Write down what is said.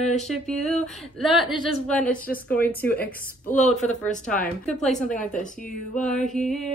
Worship you. That is just when it's just going to explode for the first time. You could play something like this. You are here.